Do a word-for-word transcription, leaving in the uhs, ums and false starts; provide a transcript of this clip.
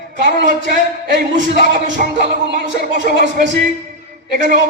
কারণ হচ্ছে এই মুর্শিদাবাদের সংখ্যালঘু মানুষের বসবাস বেশি এখানে।